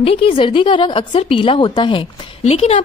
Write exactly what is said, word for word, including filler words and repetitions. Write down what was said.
अंडे की जर्दी का रंग अक्सर पीला होता है, लेकिन आप।